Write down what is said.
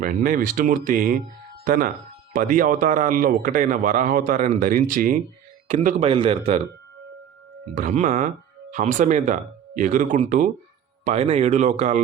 వెంటనే విష్ణుమూర్తి తన 10 అవతారాల్లో ఒకటైన వరాహావతారాన్ని ధరించి కిందకు బయలుదేరతారు. బ్రహ్మ హంస మీద ఎగురుకుంటూ పైన 7 లోకాల్లో.